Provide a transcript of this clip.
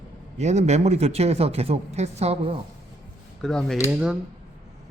얘는 메모리 교체해서 계속 테스트하고요. 그 다음에 얘는